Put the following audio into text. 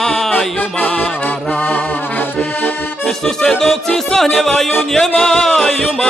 Nemajú ma radi. Susedovci sa hnevajú, nemajú ma.